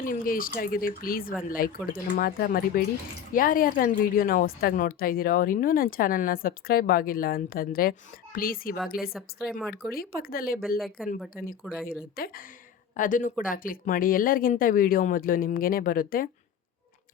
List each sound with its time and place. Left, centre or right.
0.1 s speech: left
9.1 s speech: centre
9.9 s speech: left
10.8 s speech: centre
12.1 s speech: left